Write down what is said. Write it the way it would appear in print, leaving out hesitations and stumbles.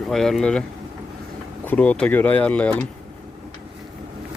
Ayarları kuru ota göre ayarlayalım.